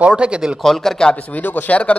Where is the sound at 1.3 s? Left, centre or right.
Left.